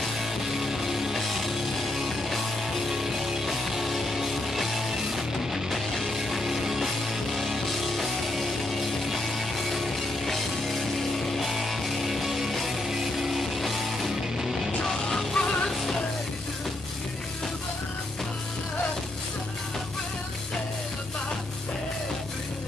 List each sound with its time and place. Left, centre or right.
0.0 s music: centre
2.9 s music: centre
14.8 s music: centre
15.3 s music: left